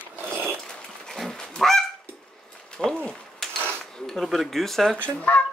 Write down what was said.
Oh, a little bit of goose action.